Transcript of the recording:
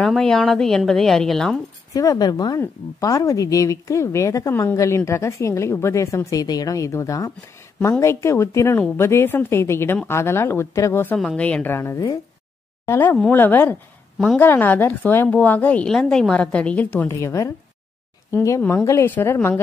பழமையானது என்பதை அறியலாம். சிவபெருமான் பார்வதி தேவிக்கு வேதக மங்களின் ரகசியங்களை உபதேசம் செய்த இடம் இதுதான். மங்கைக்கு உத்திரன் உபதேசம் செய்த இடம் ஆதலால் உத்திரகோச மங்கை என்றானது. தல மூலவர் மங்களநாதர் சுயம்புவாக இலந்தை மரத்தடியில் தோன்றியவர். இங்கே மங்களேஸ்வரர்.